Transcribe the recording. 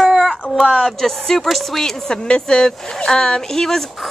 Love, just super sweet and submissive. He was